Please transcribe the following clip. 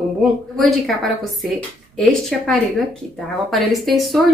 Bumbum, eu vou indicar para você este aparelho aqui, tá? O aparelho extensor.